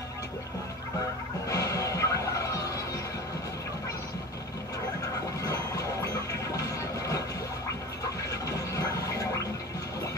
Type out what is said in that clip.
(no speech)